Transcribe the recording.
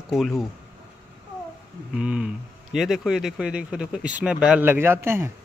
कोल्हू। ये देखो, ये देखो, ये देखो, देखो, इसमें बैल लग जाते हैं।